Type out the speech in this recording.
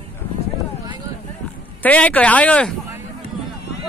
Thế anh cởi áo anh ơi.